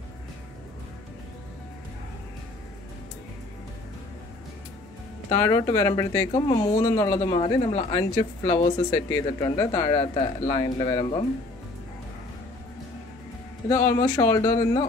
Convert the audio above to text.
താഴോട്ട് വരുമ്പോഴത്തേക്കും 3 എന്നുള്ളത് മാറി നമ്മൾ 5 ഫ്ലവേഴ്സ് സെറ്റ് ചെയ്തിട്ടുണ്ട് താഴത്തെ ലൈനിൽ വരുമ്പം. ഇത് ഓൾമോസ്റ്റ് ഷോൾഡറിൽ നിന്ന്